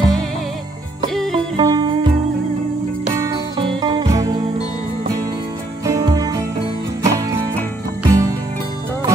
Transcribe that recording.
(no speech)